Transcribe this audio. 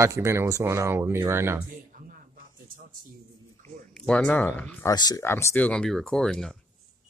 Documenting what's going on with me right now. Yeah, I'm not about to talk to you when recording. Why not? I'm still gonna be recording though.